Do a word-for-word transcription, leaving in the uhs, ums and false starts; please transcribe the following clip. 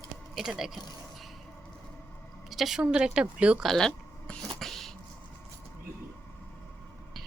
এটা দেখেন, এটা সুন্দর একটা ব্লু কালার।